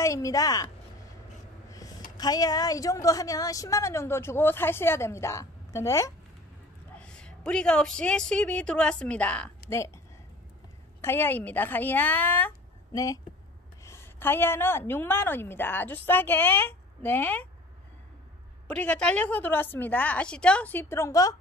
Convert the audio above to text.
가이아입니다. 가이아 이 정도 하면 10만원 정도 주고 사셔야 됩니다. 근데 뿌리가 없이 수입이 들어왔습니다. 네, 가이아입니다. 가이아. 네, 가이아는 6만원입니다. 아주 싸게. 네, 뿌리가 잘려서 들어왔습니다. 아시죠? 수입 들어온 거.